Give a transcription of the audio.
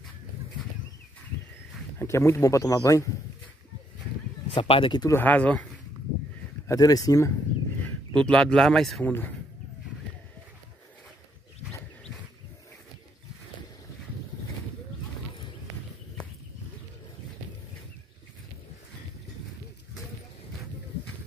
Aqui é muito bom pra tomar banho. Essa parte aqui tudo raso, ó. Até lá em cima. Do outro lado lá mais fundo.